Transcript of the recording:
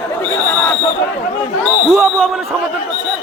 এদিকে তারা ভুয়া ভুয়া বলে সমর্থন করছে।